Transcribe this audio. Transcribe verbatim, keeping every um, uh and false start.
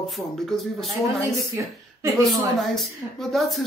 Firm because we were so But I don't think nice. We were so nice. But that's